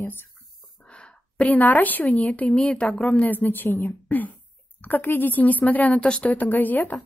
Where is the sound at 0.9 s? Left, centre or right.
Centre.